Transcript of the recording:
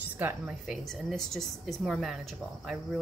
Just got in my face, and this just is more manageable.